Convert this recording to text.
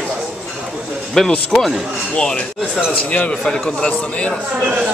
Berlusconi. Muore. Dove sta la signora per fare il contrasto nero?